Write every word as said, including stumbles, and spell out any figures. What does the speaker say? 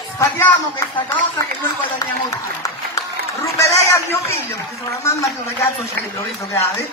Sfatiamo questa cosa che noi guadagniamo tanto. Ruberei a mio figlio, perché sono la mamma di un ragazzo cerebroleso grave.